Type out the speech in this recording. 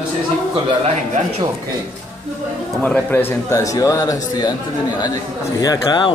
No sé si colgarlas en gancho o qué. Como representación a los estudiantes de Univalle. Sí, acá.